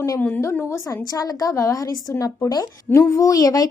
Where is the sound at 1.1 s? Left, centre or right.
Left.